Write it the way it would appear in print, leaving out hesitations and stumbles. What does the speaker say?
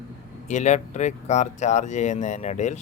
Electric car charge ചെയ്യുന്നതിനിടയിൽ.